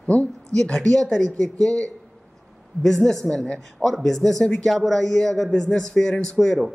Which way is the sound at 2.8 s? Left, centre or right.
Centre.